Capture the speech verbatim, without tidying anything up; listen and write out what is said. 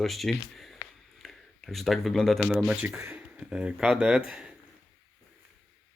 Także tak wygląda ten romecik Kadet.